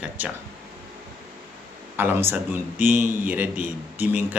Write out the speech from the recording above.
Ka ca. Alamisadon den yɛrɛ de dimi ka.